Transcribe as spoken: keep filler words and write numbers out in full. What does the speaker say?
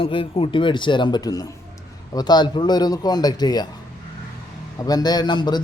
നമുക്ക് കൂട്ടി മേടിച്ച് തരാൻ പറ്റുന്നു. അപ്പോൾ താല്പര്യമുള്ളവരൊന്ന് കോൺടാക്ട് ചെയ്യുക. അപ്പോൾ എന്റെ നമ്പർ.